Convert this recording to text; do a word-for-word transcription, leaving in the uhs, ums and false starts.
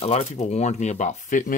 A lot of people warned me about fitment.